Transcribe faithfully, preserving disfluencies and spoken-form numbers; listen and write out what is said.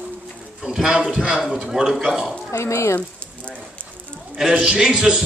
from time to time with the Word of God. Amen. And as Jesus